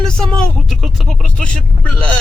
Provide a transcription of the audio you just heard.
Samochód, tylko to po prostu się.